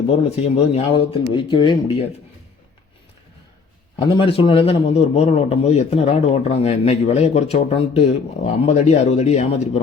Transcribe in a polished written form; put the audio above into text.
போர்வெல்லை செய்யும்போது ஞாபகத்தில் வைக்கவே முடியாது. அந்த மாதிரி சூழ்நிலையில் தான் நம்ம வந்து ஒரு போர்வெல் ஓட்டும் போது எத்தனை ராடு ஓட்டுறாங்க, இன்றைக்கி விலையை குறைச்சி ஓட்டுறோன்ட்டு 50 அடி 60 அடி ஏமாற்றிட்டு போகிறாங்க.